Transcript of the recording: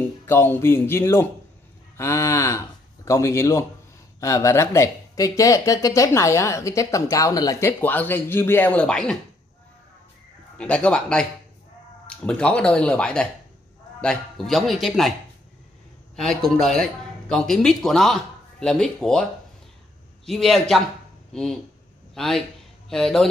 Còn viền zin luôn, còn viền zin luôn, và rất đẹp. Cái chép này á, cái chép tầm cao này là chép của JBL L7 nè. Đây các bạn, đây mình có cái đôi L7 đây, đây cũng giống như chép này, cùng đời đấy. Còn cái mic của nó là mic của JBL 100. Đây, đôi.